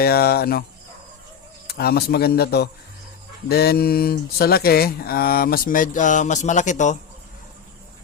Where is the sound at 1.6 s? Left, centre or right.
Left.